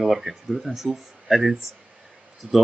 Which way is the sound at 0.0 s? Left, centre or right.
Centre.